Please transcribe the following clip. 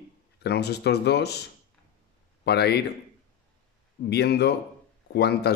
Tenemos estos dos para ir viendo cuántas